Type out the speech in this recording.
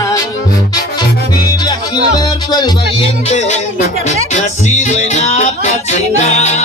Vive a Gilberto el Valiente, nacido en Apatzingán.